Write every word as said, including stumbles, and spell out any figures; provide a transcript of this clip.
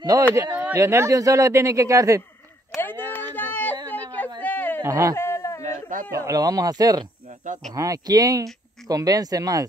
No, Leonel de un solo tiene que quedarse. Es de verdad, eso hay que hacer. Ajá. Lo, lo vamos a hacer. Ajá. ¿Quién convence más?